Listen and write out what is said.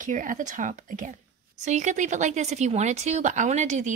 Here at the top again. So you could leave it like this if you wanted to, but I want to do these.